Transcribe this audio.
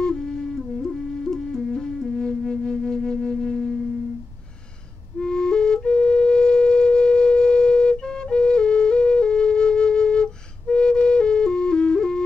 (no speech)